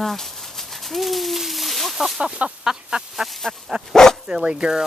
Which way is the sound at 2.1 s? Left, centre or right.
Centre.